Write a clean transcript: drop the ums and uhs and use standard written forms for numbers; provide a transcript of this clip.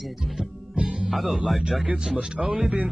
Adult life jackets must only be